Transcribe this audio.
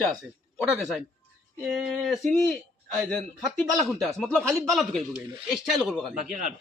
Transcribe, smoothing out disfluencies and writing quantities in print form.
আছে, ওটা দেখাইন। চিনি, এই যেন, ফাত্তি বালা কোনটা আছে? মতলব খালি বালা তুকাইবো গাইনো। স্টাইল করবো খালি। বাকি কার?